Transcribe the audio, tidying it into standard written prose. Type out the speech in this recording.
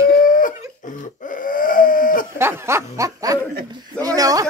You know.